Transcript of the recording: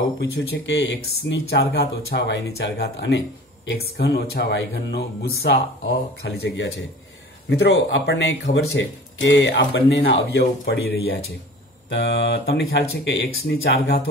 આવું પૂછ્યું છે કે એક્સની ચાર ઘાત ઓછા વાયની ચાર ઘાત અને એક્સ ઘન ઓછા વાય ઘનનો ગુસા અ ખાલી જગ્યા છે. મિત્રો, આપણને ખબર છે કે આ બંનેના અવયવ પડી રહ્યા છે. તમને ખ્યાલ છે કે એક્સની ચાર ઘાત.